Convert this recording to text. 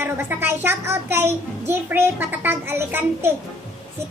Basta kay shout out kay Jeffrey Patatag Alicante. Si